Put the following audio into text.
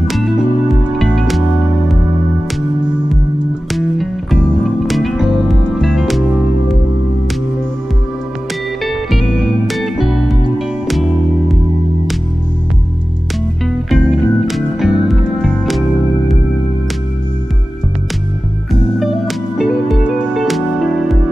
(no speech)